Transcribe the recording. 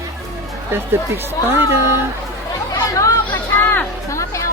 That's the big spider.